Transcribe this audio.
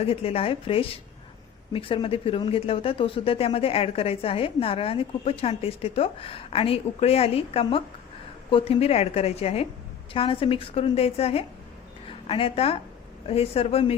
घेतलेला आहे, फ्रेश मिक्सरमध्ये फिरवून घेतला होता, तो सुद्धा त्यामध्ये ॲड करायचा आहे. नारळाने खूपच छान टेस्ट येतो. आणि उकळी आली का मग कोथिंबीर ॲड करायची आहे. छान असं मिक्स करून द्यायचं आहे. आणि आता हे सर्व.